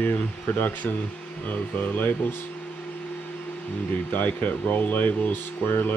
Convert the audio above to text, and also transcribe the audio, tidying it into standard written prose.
Production of labels. You can do die cut roll labels, square